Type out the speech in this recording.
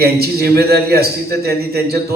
त्यांची जिम्मेदारी असती तर त्यांनी त्यांच्या दोन.